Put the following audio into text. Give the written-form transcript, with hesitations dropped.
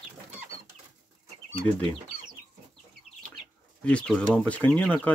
беды. Здесь тоже лампочка не накачана.